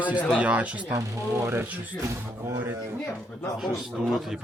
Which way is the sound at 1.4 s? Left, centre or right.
Right.